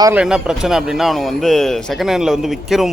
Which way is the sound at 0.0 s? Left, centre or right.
Centre.